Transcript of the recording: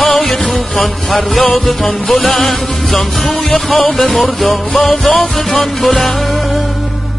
های طوفان فریادتان بلند، زان سوی خواب مرداب آوازتان بلند.